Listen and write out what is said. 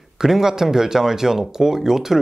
그림 같은 별장을 지어놓고 요트를